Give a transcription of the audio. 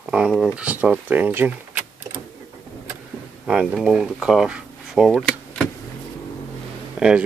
I'm going to start the engine and move the car forward. As